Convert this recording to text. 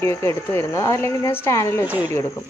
ഒക്കെ എടുത്ത് വരുന്നത്. അല്ലെങ്കിൽ ഞാൻ സ്റ്റാൻഡിൽ വെച്ച് വീഡിയോ എടുക്കും.